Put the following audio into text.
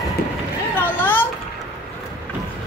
There you go, Log.